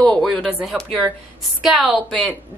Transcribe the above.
Oil doesn't help your scalp, and